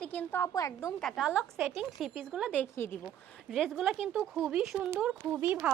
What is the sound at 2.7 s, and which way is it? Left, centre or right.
Speech, left.